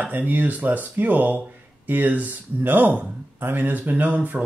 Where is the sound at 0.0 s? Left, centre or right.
Right.